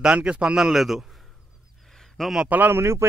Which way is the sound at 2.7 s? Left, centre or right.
Right.